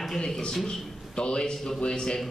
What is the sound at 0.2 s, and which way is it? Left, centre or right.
Speech, centre.